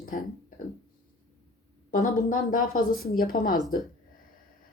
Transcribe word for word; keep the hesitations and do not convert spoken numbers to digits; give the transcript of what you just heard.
Bana bundan daha fazlasını yapamazdı.